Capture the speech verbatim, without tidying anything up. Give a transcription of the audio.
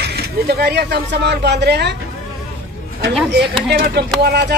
नहीं तो कह रही है हम सामान बांध रहे हैं और एक घंटे में टेम्पू वाला आ।